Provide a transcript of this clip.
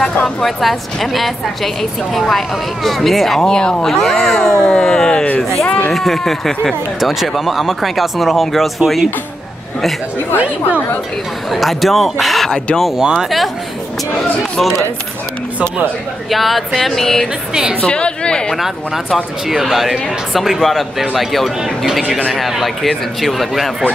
Com/MSJACKYOH. Yeah. Oh, yes. Yeah. Don't trip. I'm gonna crank out some little homegirls for you. You want girls or you want boys? I don't want. So look. Y'all, Tim needs children. When I talked to Chia about it, somebody brought up, they were like, yo, do you think you're gonna have like kids? And Chia was like, we're gonna have 4.